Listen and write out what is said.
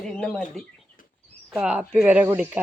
ഇന്ന് മതി, കാപ്പി വരെ കുടിക്കാം.